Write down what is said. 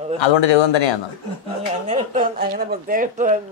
അതുകൊണ്ട് രഘുനന്ദനെയാണ്. അങ്ങനെ പ്രത്യേക ഇഷ്ടം.